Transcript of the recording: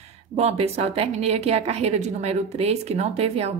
Bom, pessoal, terminei aqui a carreira de número 3, que não teve aumento.